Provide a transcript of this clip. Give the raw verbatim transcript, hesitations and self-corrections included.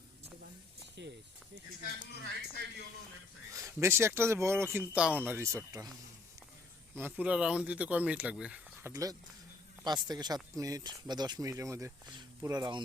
শেষ। বেশি একটা যে বড় কিন্তু তাও না রিসোর্টটা, মানে পুরো রাউন্ড দিতে কয় মিনিট লাগবে হাঁটলে? পাঁচ থেকে সাত মিনিট বা দশ মিনিটের মধ্যে পুরো রাউন্ড।